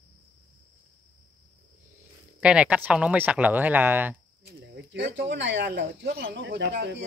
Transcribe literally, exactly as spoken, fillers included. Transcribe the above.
Cây này cắt xong nó mới sặc lở hay là? Cái chỗ này là lở trước là nó hụt ra kia.